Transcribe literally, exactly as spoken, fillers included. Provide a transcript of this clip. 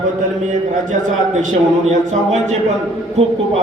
बद्दल मी एक राज्याचा अध्यक्ष म्हणून या चौघांचे पण खूप खूप.